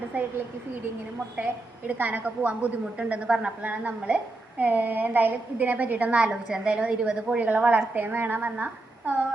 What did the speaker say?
സൈഡിലേക്ക് ഫീഡിങ്ങിന് മുട്ട എടുക്കാനൊക്കെ പോകാൻ ബുദ്ധിമുട്ടുണ്ടെന്ന് പറഞ്ഞപ്പോഴാണ് നമ്മൾ എന്തായാലും ഇതിനെ പറ്റിയിട്ടൊന്ന് ആലോചിച്ചത്. എന്തായാലും 20 കോഴികളെ വളർത്തുകയും വേണം, എന്നാൽ.